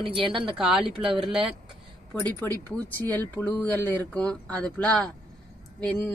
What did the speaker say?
ஏன்னா அந்த காலிஃப்ளவரில் பொடி பொடி பூச்சிகள் புழுவுகள் இருக்கும். அது ஃபுல்லாக.